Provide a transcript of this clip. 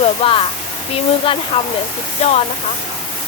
แบบว่าฝีมือการทำเนี่ยสุดยอดนะคะ